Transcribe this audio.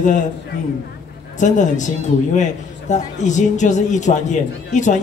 得真的很辛苦，因为他已经就是一转眼，一转。